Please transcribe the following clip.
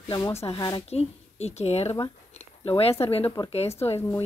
Lo vamos a dejar aquí y que hierva. Lo voy a estar viendo porque esto es muy